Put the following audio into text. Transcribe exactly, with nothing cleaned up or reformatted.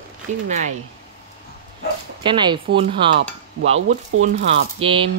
Chiếc này, cái này full hộp, quả quýt full hộp cho em.